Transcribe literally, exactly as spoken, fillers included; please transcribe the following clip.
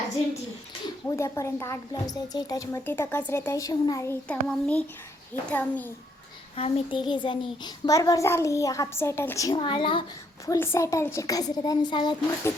उद्यापर्यंत आठ ब्लाऊज द्यायचे. त्याच्यामध्ये तिथं कचरे शिवणार, इथं मम्मी, इथं मी, आम्ही तिघी जणी. बरोबर झाली हाफ सेटलची मला, फुल सेटलची कचरे आणि सगळ्यात मोठी.